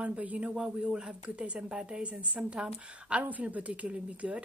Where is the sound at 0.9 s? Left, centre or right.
Right.